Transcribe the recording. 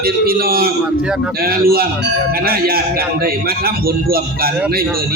เป็นพี่น้องนะ ร่วมคณะญาติกันได้มาทำบุญร่วมกันในมื้อนี้